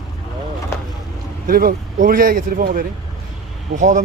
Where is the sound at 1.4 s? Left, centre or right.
Right.